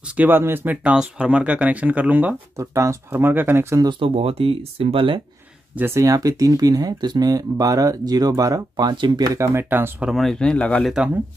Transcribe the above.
उसके बाद मैं इसमें ट्रांसफार्मर का कनेक्शन कर लूँगा। तो ट्रांसफार्मर का कनेक्शन दोस्तों बहुत ही सिंपल है। जैसे यहाँ पे 3 पिन है तो इसमें 12 0 12 5 एम्पियर का मैं ट्रांसफार्मर इसमें लगा लेता हूँ।